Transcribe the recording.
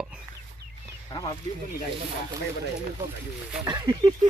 ถามว่าบิวก็มีได้มันไม่ได้อยู่